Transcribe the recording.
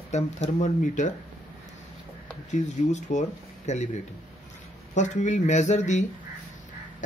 Thermometer which is used for calibrating. First we will measure the